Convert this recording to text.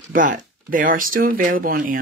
But they are still available on